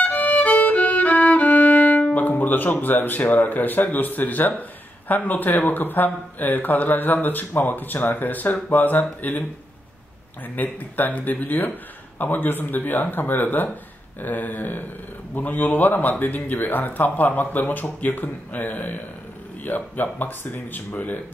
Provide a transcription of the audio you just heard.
Bakın burada çok güzel bir şey var arkadaşlar. Göstereceğim. Hem notaya bakıp hem kadrajdan da çıkmamak için arkadaşlar bazen elim netlikten gidebiliyor. Ama gözüm de bir an kamerada. Bunun yolu var ama dediğim gibi hani tam parmaklarıma çok yakın yapmak istediğim için böyle.